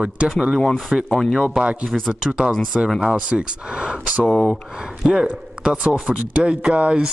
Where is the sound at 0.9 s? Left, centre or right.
Centre.